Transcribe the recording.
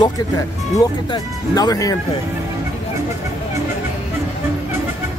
Look at that. Look at that. Another hand pay.